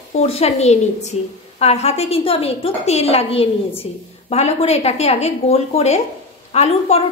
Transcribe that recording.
Portion নিয়ে নিচ্ছি। আর হাতে কিন্তু আমি একটু তেল লাগিয়ে নিয়েছি। ভালো করে এটাকে আগে গোল করে আলুর পরোটা।